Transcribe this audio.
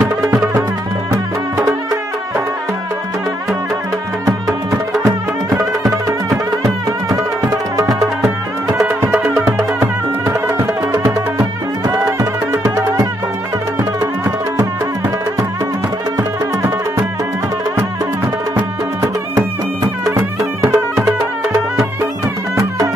(no speech)